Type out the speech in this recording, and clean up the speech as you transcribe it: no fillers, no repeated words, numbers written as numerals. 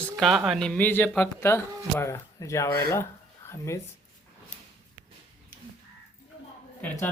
का आणि मी जे फक्त बघा जेवायला आम्हीच. तर.